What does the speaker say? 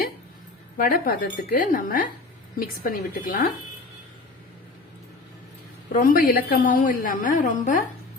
வடை பதத்துக்கு நம்ம மிக்ஸ் பண்ணி விட்டுக்கலாம். ரொம்ப இலக்கமாவும் இல்லாம ரொம்ப